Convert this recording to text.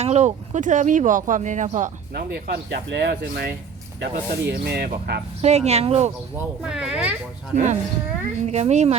ลูกคุณเธอมีบอกความเลยนะพ่อ น้องเบคอนจับแล้วใช่ไหม จับลอตเตอรี่ให้แม่บอกครับ เลขหยังลูก เขาเว้ามันก็เว้าบ่ชัด นั่นมันก็มีหมา